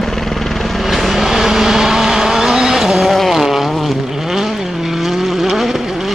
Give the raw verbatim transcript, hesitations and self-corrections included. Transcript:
(no speech)